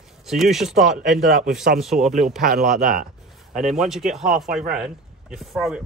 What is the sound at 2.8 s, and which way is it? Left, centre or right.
Speech, right.